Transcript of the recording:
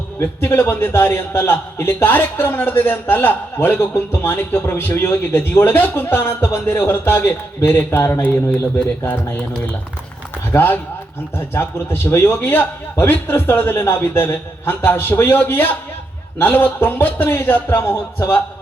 ವ್ಯಕ್ತಿಗಳು ಬಂದಿದ್ದಾರೆ ಅಂತಲ್ಲ, ಇಲ್ಲಿ ಕಾರ್ಯಕ್ರಮ ನಡೆದಿದೆ ಅಂತಲ್ಲ, ಒಳಗ ಕುಂತು ಮಾಣಿಕ್ಯ ಪ್ರಭು ಶಿವಯೋಗಿ ಗದಿಯೊಳಗ ಕುಂತಾನಂತ ಬಂದಿರೆ ಹೊರತಾಗಿ ಬೇರೆ ಕಾರಣ ಏನೂ ಇಲ್ಲ, ಬೇರೆ ಕಾರಣ ಏನೂ ಇಲ್ಲ. ಹಾಗಾಗಿ ಅಂತಹ ಜಾಗೃತ ಶಿವಯೋಗಿಯ ಪವಿತ್ರ ಸ್ಥಳದಲ್ಲಿ ನಾವಿದ್ದೇವೆ. ಅಂತಹ ಶಿವಯೋಗಿಯ 49ನೇ ಜಾತ್ರಾ ಮಹೋತ್ಸವ.